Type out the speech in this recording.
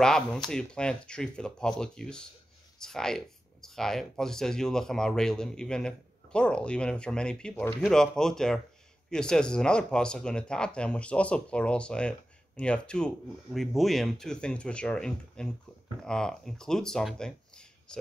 Let's say you plant a tree for the public use, it's chayiv. It's chayiv. Pasuk says yulachem areilim, even if plural, even if it's for many people. Rabbi Yehuda poter. Yehuda says there's another pasuk unetatem, which is also plural. So when you have two ribuyim, two things which are include something, so